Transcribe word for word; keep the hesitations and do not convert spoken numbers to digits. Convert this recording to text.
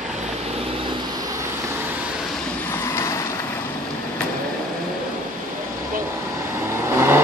(no speech)